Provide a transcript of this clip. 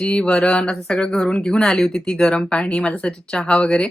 वरण असं सगळं घरून घेऊन आली होती ती, गरम पाणी, माझ्यासाठी चहा वगैरे.